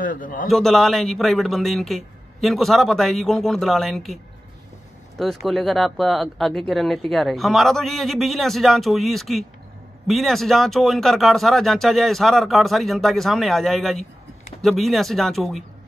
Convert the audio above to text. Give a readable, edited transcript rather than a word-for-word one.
जो दलाल हैं जी, प्राइवेट बंदे इनके, जिनको सारा पता है जी कौन कौन दलाल है इनके। तो इसको लेकर आपका आगे की रणनीति क्या रहेगी? हमारा तो यही है जी, विजिलेंस जांच हो जी इसकी, विजिलेंस जांच हो, इनका रिकॉर्ड सारा जांचा जाए, सारा रिकॉर्ड सारी जनता के सामने आ जाएगा जी जब विजिलेंस जांच होगी।